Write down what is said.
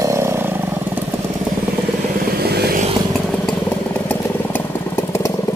(no speech)